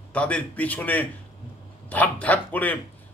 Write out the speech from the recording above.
তাদের পেছনে ধাপ ধাপ করে।